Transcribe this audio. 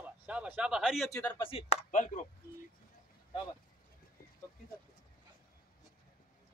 شابه شابه، هر یو چې درپسې بل ګروپ. شابه.